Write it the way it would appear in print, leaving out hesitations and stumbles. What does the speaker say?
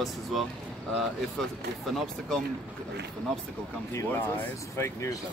Us as well. If an obstacle comes He towards us, lies. Fake news.